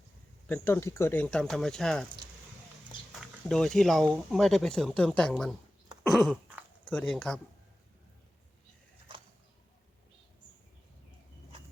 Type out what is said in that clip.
เป็นต้นที่เกิดเองตามธรรมชาติ โดยที่เราไม่ได้ไปเสริมเติมแต่งมัน เกิดเองครับ